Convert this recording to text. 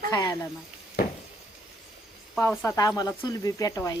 खायला नाही. पावसात आम्हाला चुलबी पेटवाय.